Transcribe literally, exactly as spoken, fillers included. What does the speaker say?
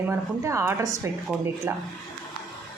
అనుకుంటే ఆర్డర్స్ పెట్టుకోండి ఇట్లా.